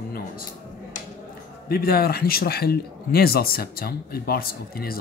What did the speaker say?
Nose. بالبداية راح نشرح ال nasal septum، ال parts of the nasal.